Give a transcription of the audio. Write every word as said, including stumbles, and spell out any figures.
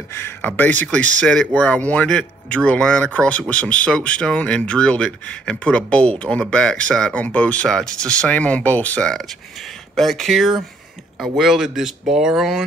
I basically set it where I wanted it, drew a line across it with some soapstone, and drilled it and put a bolt on the back side on both sides. It's the same on both sides. Back here, I welded this bar on.